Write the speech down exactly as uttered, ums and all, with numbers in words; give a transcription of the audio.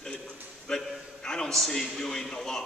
But, but I don't see doing a lot.